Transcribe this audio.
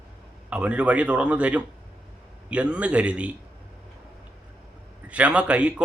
അവനൊരു വഴി തുറന്നു തരും എന്ന് കരുതി ക്ഷമ.